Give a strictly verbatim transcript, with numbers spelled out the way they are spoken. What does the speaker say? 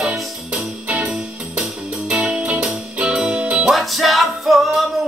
Watch out for my